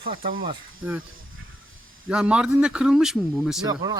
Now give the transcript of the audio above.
Ufaktan var. Evet. Yani Mardin'de kırılmış mı bu mesela? Yok, bunu.